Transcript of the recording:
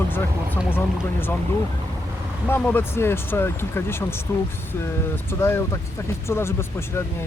Grzechu, od samorządu do nierządu. Mam obecnie jeszcze kilkadziesiąt sztuk, sprzedaję w takiej sprzedaży bezpośredniej.